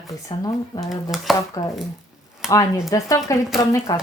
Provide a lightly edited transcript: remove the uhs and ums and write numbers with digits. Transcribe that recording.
Написано, доставка. А, ні, доставка відправника.